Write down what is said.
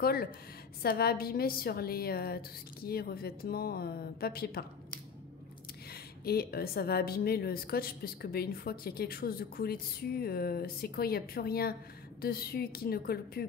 Colle, ça va abîmer sur tout ce qui est revêtement papier peint. Et ça va abîmer le scotch puisque une fois qu'il y a quelque chose de collé dessus, c'est quand il n'y a plus rien dessus qui ne colle plus.